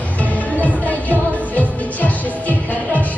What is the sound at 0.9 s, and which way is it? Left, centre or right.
Music, left.